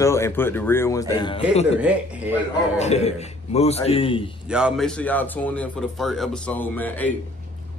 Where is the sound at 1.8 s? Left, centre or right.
Centre.